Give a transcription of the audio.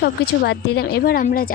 সব কিছু বাদ দিলাম। এবার আমরা।